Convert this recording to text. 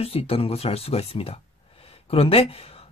수 있다는 것을 알 수가 있습니다. 그런데